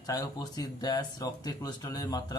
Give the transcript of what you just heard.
চায়ে উপস্থিত ড্যাশ রক্তে কোলেস্টেরলের মাত্রা।